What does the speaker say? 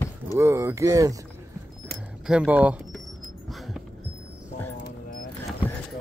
Whoa, again. Pinball. Fall onto that.